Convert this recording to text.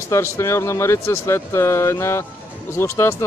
Старши треньор на Марица, след една злощастна